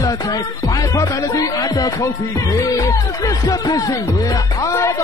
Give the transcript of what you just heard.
Viper Melody and the Cozy P. Let's get busy. We're all.